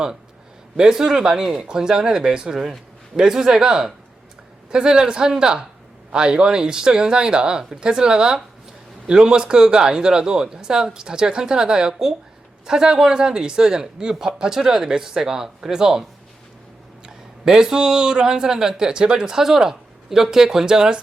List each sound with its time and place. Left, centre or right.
0.8 s a man's voice: centre
17.1 s speech: centre